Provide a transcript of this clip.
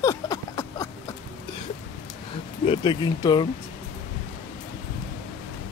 They're taking turns.